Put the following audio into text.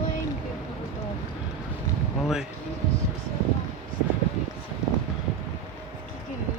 Маленький городок. Малий. Скільки всього строїться. Скільки.